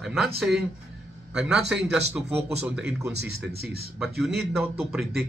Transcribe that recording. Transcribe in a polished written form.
I'm not saying just to focus on the inconsistencies, but you need now to predict.